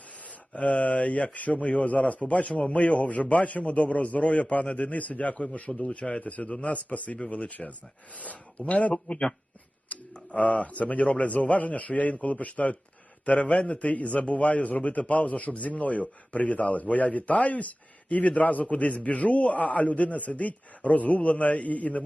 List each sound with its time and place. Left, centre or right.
0.5 s a man's voice: left